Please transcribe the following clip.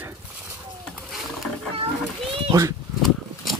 Ôi.